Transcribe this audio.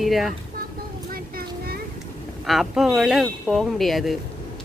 அப்பாவால் போக முடியாது.